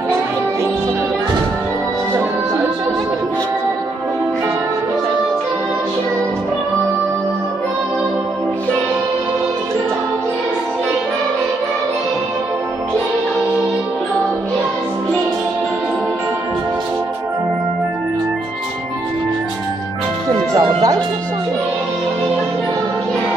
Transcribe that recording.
Kunnen zou wel duizelig zijn.